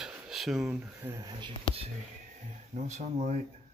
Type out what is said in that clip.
Soon, as you can see, no sunlight.